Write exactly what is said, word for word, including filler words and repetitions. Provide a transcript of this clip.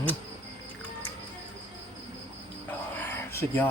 สุดยอด